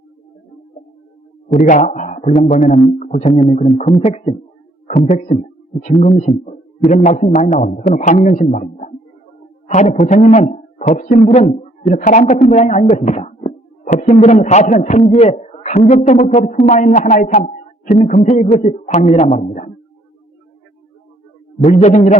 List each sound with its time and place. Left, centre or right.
1.5 s a man's voice: left
21.6 s a man's voice: left